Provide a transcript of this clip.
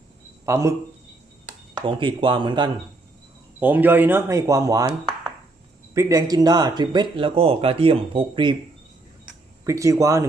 ปลาหมึก2 ขีดกว่าเหมือนกัน หอมใหญ่นะให้ความหวาน พริกแดงจินดา10 เม็ดแล้วก็กระเทียม6 กลีบ พริกชี้ฟ้า